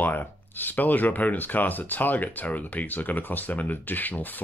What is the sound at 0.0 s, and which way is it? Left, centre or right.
Speech, left.